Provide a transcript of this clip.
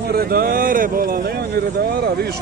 Redare, bola, nema ni redara, viš.